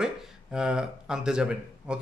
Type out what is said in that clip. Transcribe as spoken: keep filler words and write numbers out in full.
আনতে যাবেন। ওকে।